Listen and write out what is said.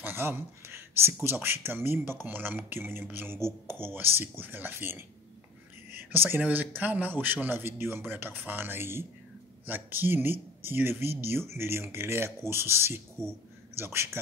Fahamu siku za kushika mimba kwa mwanamke mwenye mzunguko wa siku 30. Sasa inawezekana ushaona video ambayo nataka kufanana hii, lakini ile video niliongelea kuhusu siku za kushika.